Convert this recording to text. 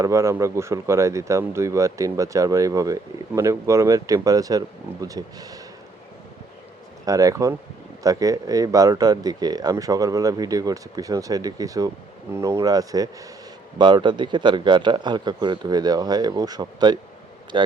4 বার আমরা গোসল করাই দিতাম, 2 বার, 3 বার, 4 বার, এইভাবে, মানে গরমের টেম্পারেচার বুঝে। আর এখন তাকে এই 12টার দিকে, আমি সকালবেলা ভিডিও করছি, পিছন সাইডে কিছু নোংরা আছে, 12টার দিকে তার গাটা হালকা করে ধুয়ে দেওয়া হয় এবং সপ্তাহে।